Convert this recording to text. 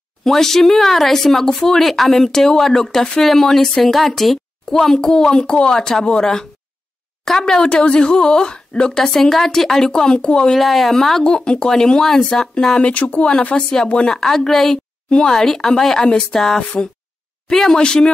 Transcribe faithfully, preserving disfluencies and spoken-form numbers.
Mheshimiwa Rais Magufuli amemteua Daktari Philemon Sengati kuwa mkuu wa mkoa wa Tabora. Kabla ya uteuzi huo, Daktari Sengati alikuwa mkuu wa wilaya ya Magu mkoani Mwanza na amechukua nafasi ya Bwana Agrey Mwali ambaye amestaafu. Pia Mheshimiwa